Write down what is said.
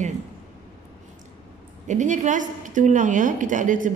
Jadinya kelas, kita ulang ya. Kita ada.